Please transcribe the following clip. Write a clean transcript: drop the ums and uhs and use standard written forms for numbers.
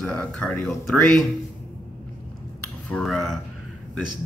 Cardio 3 for this